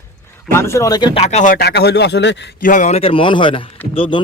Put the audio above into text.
মানুষের অনেকের টাকা হয়, টাকা হইলেও আসলে কি হবে, অনেকের মন হয় না।